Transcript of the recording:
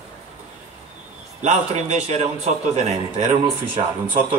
L'altro invece era un sottotenente, era un ufficiale, un